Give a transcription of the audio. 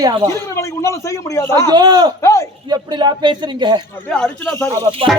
இருக்கிற வேலைக்கு உன்னால செய்ய முடியாதா? ஐயோ, ஏய், எப்படிலாம் பேசுறீங்க? அப்படியே அடிச்சுனா சரி. அவ.